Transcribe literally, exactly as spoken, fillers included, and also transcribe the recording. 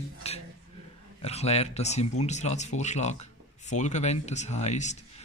Erklärt, dass sie dem Bundesratsvorschlag folgen wollen. Das heisst,